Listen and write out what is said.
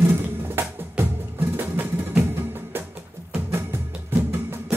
(no speech)